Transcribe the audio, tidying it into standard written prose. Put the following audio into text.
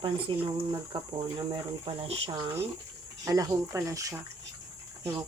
Pansin nung nagkapon na meron pala siyang alahong pala siya. Ewan.